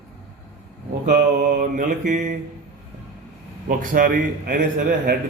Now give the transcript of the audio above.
ఒక నెలకి ఒకసారి అయినా సరే హెడ్.